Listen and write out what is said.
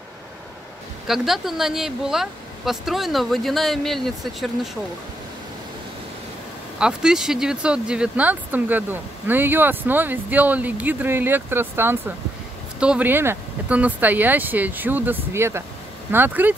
Когда-то на ней была построена водяная мельница Чернышовых. А в 1919 году на ее основе сделали гидроэлектростанцию. В то время это настоящее чудо света. На открытии